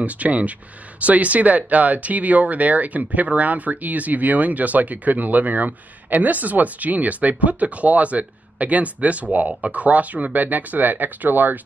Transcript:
Change. So you see that TV over there, it can pivot around for easy viewing, just like it could in the living room. And this is what's genius. They put the closet against this wall, across from the bed next to that extra large